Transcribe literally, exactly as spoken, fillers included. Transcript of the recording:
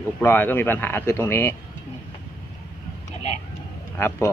ลูกลอยก็มีปัญหาคือตรงนี้ นั่นแหละ ครับผม